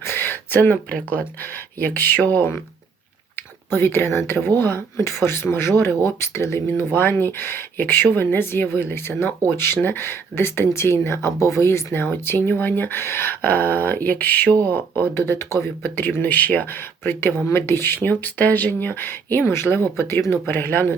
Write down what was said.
Це, наприклад, якщо повітряна тривога, ну, форс-мажори, обстріли, мінування, якщо ви не з'явилися на очне, дистанційне або виїзне оцінювання, якщо додаткові потрібно ще пройти вам медичні обстеження і, можливо, потрібно переглянути.